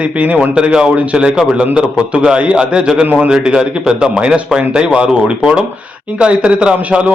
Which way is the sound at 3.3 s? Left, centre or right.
Centre.